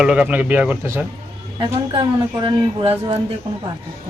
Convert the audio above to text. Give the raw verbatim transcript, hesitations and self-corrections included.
লোক আপনাকে বিয়ে করতে চায়? এখনকার মনে করেন বুড়া জোয়ান দিয়ে কোনো পার্থক্য।